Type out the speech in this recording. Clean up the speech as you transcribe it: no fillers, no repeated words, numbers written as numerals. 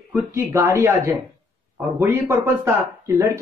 खुद की गाड़ी आ जाए। और वही पर्पज था कि लड़की।